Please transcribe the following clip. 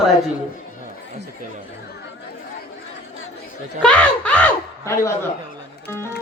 करायची. टाळी वाजवा.